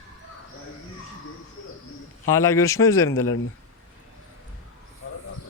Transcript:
Hala görüşme üzerindeler mi?